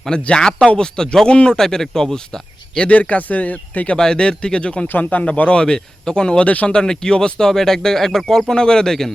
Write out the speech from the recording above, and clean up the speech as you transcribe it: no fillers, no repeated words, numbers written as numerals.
মানে যা তা অবস্থা, জঘন্য টাইপের একটা অবস্থা। এদের কাছে থেকে বা এদের থেকে যখন সন্তানরা বড় হবে তখন ওদের সন্তানরা কী অবস্থা হবে এটা একবার কল্পনা করে দেখেন।